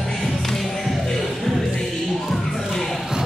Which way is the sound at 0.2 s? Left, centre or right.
Centre.